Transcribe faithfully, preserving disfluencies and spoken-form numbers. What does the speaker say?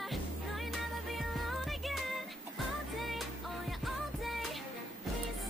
No, you never be alone again. All day, oh yeah, all day. Peace.